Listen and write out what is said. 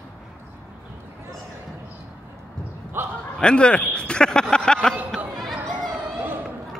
핸들.